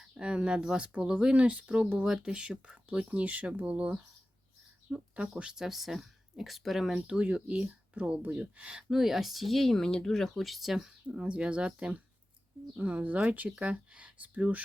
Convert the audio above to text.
На 2,5 спробувати, щоб плотніше було. Ну, також це все експериментую і пробую. Ну, і а з цієї мені дуже хочеться зв'язати зайчика з плюшу.